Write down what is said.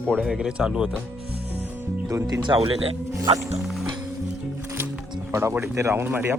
पोळ्या वगैरे चालू होतात. दोन तीन चावलेले आता. पटापट इथे राऊंड मारूया.